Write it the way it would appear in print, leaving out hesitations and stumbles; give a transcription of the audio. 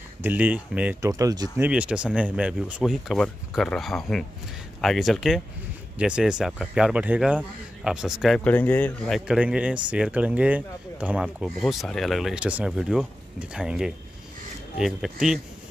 दिल्ली में टोटल जितने भी स्टेशन हैं मैं अभी उसको ही कवर कर रहा हूँ। आगे चल के जैसे जैसे आपका प्यार बढ़ेगा, आप सब्सक्राइब करेंगे, लाइक करेंगे, शेयर करेंगे, तो हम आपको बहुत सारे अलग अलग स्टेशन का वीडियो दिखाएंगे। एक व्यक्ति।